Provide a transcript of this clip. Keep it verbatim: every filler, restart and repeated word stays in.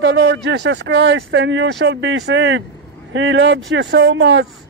The Lord Jesus Christ and you shall be saved. He loves you so much.